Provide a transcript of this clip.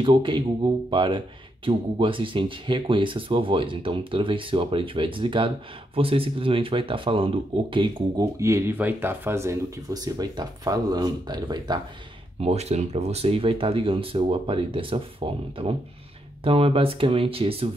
Diga OK Google para que o Google Assistente reconheça a sua voz. Então, toda vez que seu aparelho estiver desligado, você simplesmente vai estar falando OK Google e ele vai estar fazendo o que você vai estar falando, tá? Ele vai estar mostrando para você e vai estar ligando seu aparelho dessa forma, tá bom? Então, é basicamente esse o